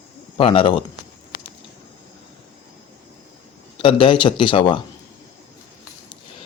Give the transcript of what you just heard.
पाहणार आहोत. अध्याय 36वा.